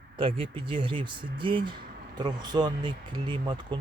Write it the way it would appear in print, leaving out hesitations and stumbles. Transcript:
Так, є підігрів сидінь, трьохзонний клімат.